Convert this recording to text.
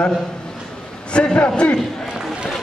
C'est parti.